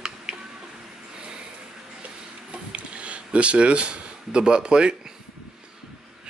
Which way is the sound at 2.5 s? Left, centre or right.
Right.